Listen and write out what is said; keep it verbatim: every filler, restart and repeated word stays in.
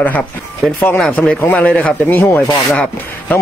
นะครับ เป็นฟองน้ำสำเร็จของมันเลยนะครับ จะมีหูให้พร้อมนะครับทั้ง